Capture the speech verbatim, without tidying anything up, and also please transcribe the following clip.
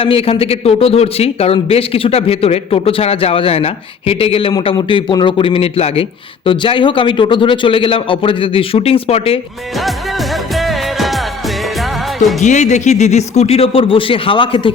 আমি এখান থেকে টোটো ধরছি, কারণ বেশ কিছুটা ভেতরে, টোটো ছাড়া যাওয়া যায় না, হেঁটে গেলে মোটামুটি ওই পনেরো কুড়ি মিনিট লাগে। তো যাই হোক, আমি টোটো ধরে চলে গেলাম অপরাজিতাদির শুটিং স্পটে। তো গিয়েই দেখি দিদি স্কুটির ওপর বসে হাওয়া খেতে।